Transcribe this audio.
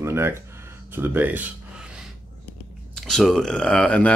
The neck to the base. So, and